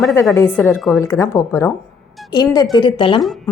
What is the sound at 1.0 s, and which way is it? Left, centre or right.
Speech, centre.